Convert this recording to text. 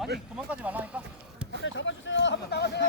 아니, 도망가지 말라니까. 잡아주세요. 한번 나가세요.